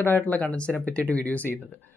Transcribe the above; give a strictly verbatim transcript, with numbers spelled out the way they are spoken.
ആയിട്ടുള്ള കണ്ടന്റ്സിനെ പറ്റിയിട്ട് വീഡിയോസ് ചെയ്യുന്നത്.